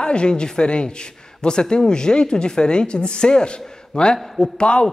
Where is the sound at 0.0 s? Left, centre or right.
Left.